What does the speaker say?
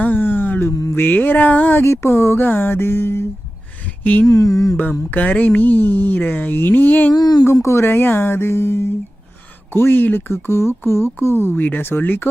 நாளும் வேறாகி போகாது. இன்பம் கரை மீற இனி எங்கும் குறையாது. குயிலுக்கு கூ கூ கூவிட சொல்லிக்.